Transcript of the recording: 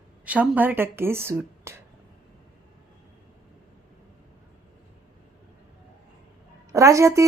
100% सूट. राज्यातील.